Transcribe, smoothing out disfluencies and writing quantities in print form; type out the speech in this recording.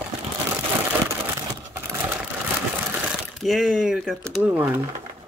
Yay, we got the blue one.